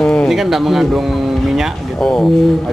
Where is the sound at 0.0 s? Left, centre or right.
Centre.